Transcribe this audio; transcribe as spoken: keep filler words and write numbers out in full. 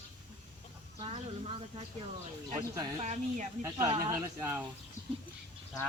ป้าหลุดมาเอากระชาจอย โอ้ยใส่ ปลามีอ่ะ ถ้าจ่ายยังเฮิร์นแล้วจะเอา